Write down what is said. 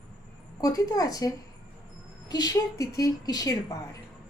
কথিত আছে, কিসের তিথি কিসের বার।